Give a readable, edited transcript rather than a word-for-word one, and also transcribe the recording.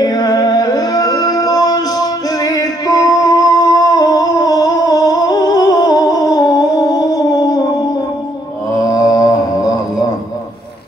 المشركون. الله الله الله.